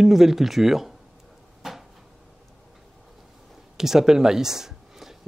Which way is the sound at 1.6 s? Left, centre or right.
Centre.